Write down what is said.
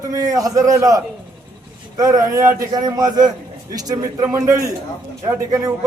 तुम्ही हजर राहिला तर आणि या ठिकाणी माझं इष्टमित्र मंडळी या ठिकाणी.